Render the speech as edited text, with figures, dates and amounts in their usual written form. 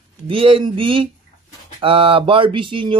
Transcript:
DND, Barbie Senior.